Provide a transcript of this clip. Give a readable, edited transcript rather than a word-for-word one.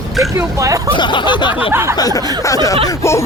맥키 오빠요? 아니야.